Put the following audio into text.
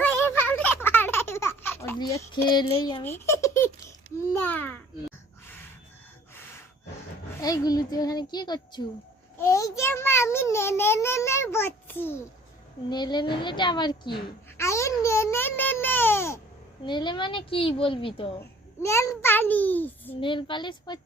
এভাবে বাড়াইবা। ও দিয়ে খেলেই আমি। না। এইগুলো তুই ওখানে কি করছু? এই যে মা, আমি নেনে নেনে বলছি। নেলে নেলেটা আবার কি? আরে নেনে নেনে। নেলে মানে কি বলবি তো? Nail polish. Nail polish.